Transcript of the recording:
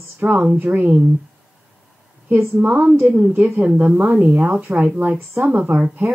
Strong dream. His mom didn't give him the money outright like some of our parents.